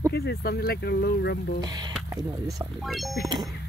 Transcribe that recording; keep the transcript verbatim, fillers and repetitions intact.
Because it sounded like a little rumble. I know it sounded like.